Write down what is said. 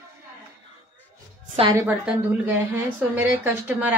सारे बर्तन धुल गए हैं। सो मेरे कस्टमर।